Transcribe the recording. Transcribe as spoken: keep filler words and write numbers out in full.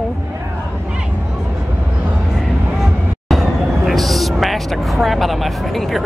They smashed the crap out of my finger.